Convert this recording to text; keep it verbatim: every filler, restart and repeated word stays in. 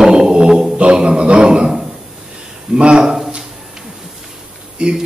O donna Madonna, ma i